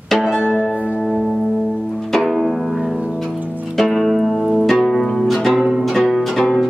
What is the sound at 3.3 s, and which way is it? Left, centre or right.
Music, right.